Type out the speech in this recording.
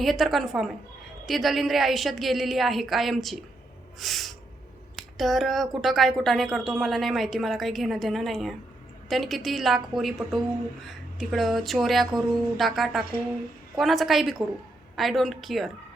हे तर कन्फर्म आहे. ती दलिंद्री आयुष्यात गेलेली आहे कायमची. तर कुठं काय कुटाने करतो मला नाही माहिती, मला काही घेणं देणं नाही आहे. त्यांनी किती लाख पोरी पटवू, तिकडं चोऱ्या करू, डाका टाकू, कोणाचं काही बी करू, I don't care.